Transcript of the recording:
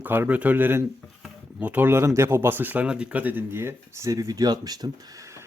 Karbüratörlerin, motorların depo basınçlarına dikkat edin diye size bir video atmıştım.